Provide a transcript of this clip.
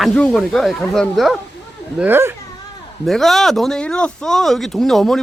안 좋은 거니까. 예, 감사합니다. 네. 내가 너네 일렀어. 여기 동네 어머니.